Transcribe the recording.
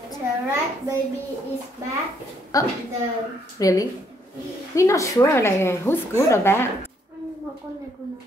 The red baby is bad. Oh. Really? We're not sure like who's good or bad.